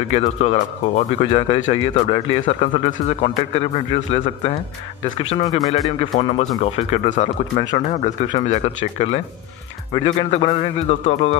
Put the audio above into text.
किया। दोस्तों अगर आपको और भी कोई जानकारी चाहिए तो आप directly SR consultancy से कॉन्टैक्ट करके अपने डिटेल्स ले सकते हैं। डिस्क्रिप्शन में उनके मेल आईडी, उनके फ़ोन नंबर, उनके ऑफिस के एड्रेस सारा कुछ मेंशन है, आप डिस्क्रिप्शन में जाकर चेक कर लें। वीडियो के एंड तक बने रहने के लिए दोस्तों आप लोगों का।